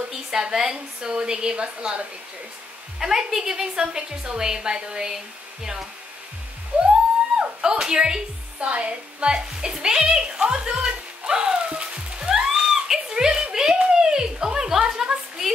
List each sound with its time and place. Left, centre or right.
0.3 s a woman's voice: centre
6.7 s music: right
7.3 s speech: centre
11.8 s music: right
12.3 s a sound: centre
15.4 s frying: centre